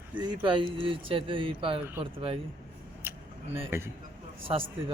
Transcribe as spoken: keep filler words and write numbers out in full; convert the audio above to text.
ই পাই, ই পাই করতে পারি, মানে শাস্তি।